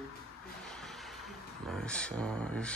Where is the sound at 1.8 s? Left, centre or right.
Centre.